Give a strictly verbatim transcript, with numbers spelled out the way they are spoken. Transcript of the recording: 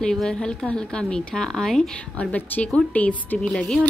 Flavour हल्का हल्का मीठा आए और बच्चे को टेस्ट भी लगे। और।